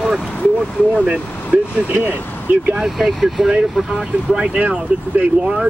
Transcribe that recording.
North Norman. This is it. You've got to take your tornado precautions right now. This is a large